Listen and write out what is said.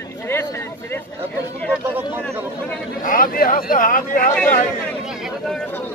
এত সুন্দর জায়গা মাছ গেল। হাতি হাসতে হাতি হাসতে।